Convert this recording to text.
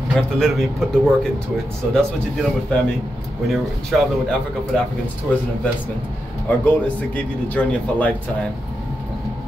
We have to literally put the work into it. So that's what you're dealing with, family, when you're traveling with Africa for the Africans Tours and Investment. Our goal is to give you the journey of a lifetime.